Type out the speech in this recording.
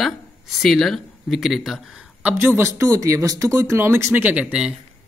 Seller, विक्रेता। अब जो वस्तु होती है, वस्तु को इकोनॉमिक्स में क्या कहते हैं?